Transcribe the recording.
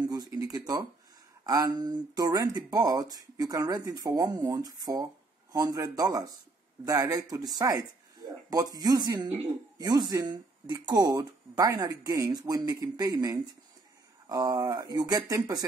Goose indicator. And to rent the bot, you can rent it for 1 month for $100 direct to the site. Yeah. But using the code BinaryGains when making payment, you get 10%